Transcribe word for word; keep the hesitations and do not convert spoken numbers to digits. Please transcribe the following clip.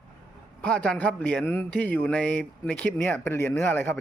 พระอาจารย์ครับเหรียญที่อยู่ในในคลิปเนี้เป็นเหรียญเนื้ออะไรครับ